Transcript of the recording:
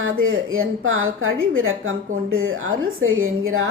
என்பால் கழிவிரக்கம் கொண்டு அருள் செய் என்கிறார்.